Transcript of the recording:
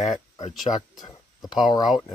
I checked the power out.